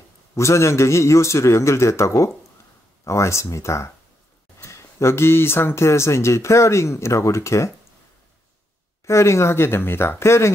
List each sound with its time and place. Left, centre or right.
0.3 s speech: left
9.0 s speech: left